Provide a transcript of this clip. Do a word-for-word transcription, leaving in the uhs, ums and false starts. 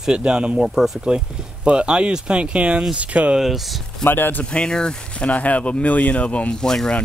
Fit down them more perfectly. But I use paint cans because my dad's a painter and I have a million of them laying around.